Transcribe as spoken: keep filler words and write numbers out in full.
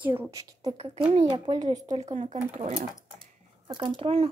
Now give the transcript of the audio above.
Ручки, так как ими я пользуюсь только на контрольных. А контрольных.